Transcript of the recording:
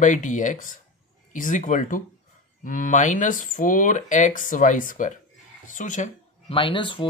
By dx is equal to minus 4xy square. શું છે? Minus four.